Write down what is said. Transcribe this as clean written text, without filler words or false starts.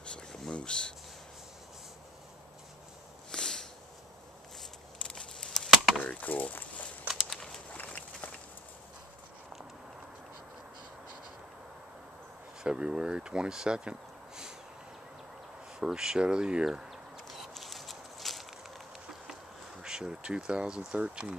It's like a moose. Very cool. February 22nd. First shed of the year. First shed of 2013.